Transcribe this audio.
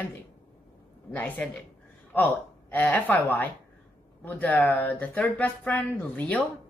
Ending. Nice ending. Oh, FYI, with the third best friend, Leo.